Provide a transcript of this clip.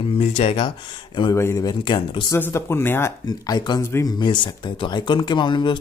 मिल जाएगा MIUI 11 के अंदर। उसके साथ साथ आपको नया आइकॉन्स भी मिल सकता है। तो आइकॉन के मामले में।